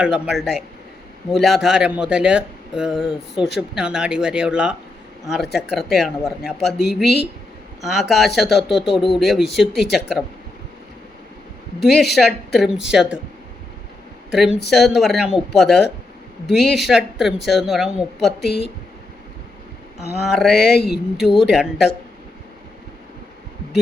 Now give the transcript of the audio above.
നമ്മളുടെ മൂലാധാരം മുതൽ സുഷുമ്ന നാഡി വരെയുള്ള 6 ചക്രത്തെയാണ് പറഞ്ഞത്. അപ്പോൾ ദിവി ആകാശതത്വത്തോടുകൂടിയ വിശുദ്ധി ചക്രം. ദ്വിഷഡ് ത്രിംശത്, ത്രിംശത് എന്ന് പറഞ്ഞാൽ 30, ദ്വിഷഡ് ത്രിംശത് എന്ന് പറഞ്ഞാൽ 36 × 2.